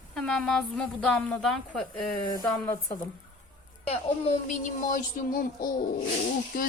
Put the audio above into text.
Hemen Mazlum'a bu damladan damlatalım. Aman benim mazlumum. Oh, göz.